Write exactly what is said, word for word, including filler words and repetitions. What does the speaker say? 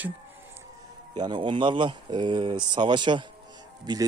Yani onlarla e, savaşa bile.